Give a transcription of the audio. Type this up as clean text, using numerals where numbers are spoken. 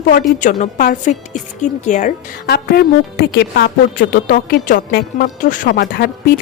বডির জন্য perfect skin care. আপনার মুখ থেকে পা পর্যন্ত ত্বকের যত্ন একমাত্র সমাধান।